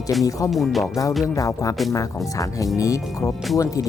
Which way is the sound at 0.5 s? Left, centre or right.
Centre.